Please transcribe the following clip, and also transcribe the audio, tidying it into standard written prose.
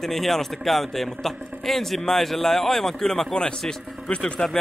Niin hienosti käyntiin, mutta ensimmäisellä ja aivan kylmä kone siis. Pystyykö täältä